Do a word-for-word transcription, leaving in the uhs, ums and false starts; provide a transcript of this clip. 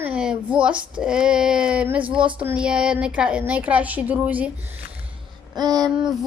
Вост. Е, Ми з Востом є найкра... найкращі друзі. Ем,